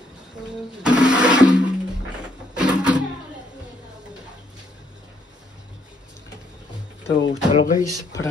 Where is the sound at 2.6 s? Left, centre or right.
Centre.